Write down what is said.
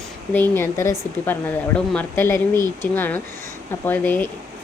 ഇത് ഇങ്ങനത്തെ റെസിപ്പി പറഞ്ഞത്. അവിടെ ഉമ്മറത്ത് എല്ലാവരും വെയിറ്റിംഗ് ആണ്. അപ്പോൾ ഇത്.